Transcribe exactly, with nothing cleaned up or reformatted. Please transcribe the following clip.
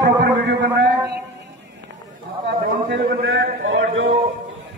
Proper video बन रहा है आपका, ड्रोन से भी बन रहा है और जो।